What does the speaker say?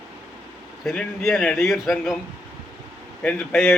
தென்னிந்திய நடிகர் சங்கம் என்று பெயர்.